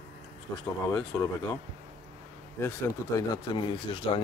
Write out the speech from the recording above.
Skosztowały surowego. Jestem tutaj na tym zjeżdżalni.